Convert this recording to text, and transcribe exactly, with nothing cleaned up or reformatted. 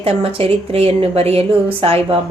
ತಮ್ಮ ಚರಿತ್ರೆಯನ್ನು ಬರೆಯಲು ಸಾಯಿಬಾಬಾ.